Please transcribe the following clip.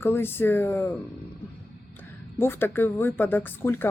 Колись був такий випадок з кульками.